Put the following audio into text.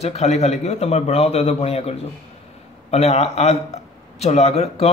છે, ખાલી ખાલી ગયો. તમારે ભણાવતા હોય તો ભણ્યા કરજો. અને આ ચલો આગળ.